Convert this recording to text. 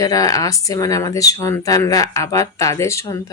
যারা আসছে, মানে আমাদের সন্তানরা, আবার তাদের সন্তান।